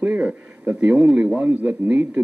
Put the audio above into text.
Clear that the only ones that need to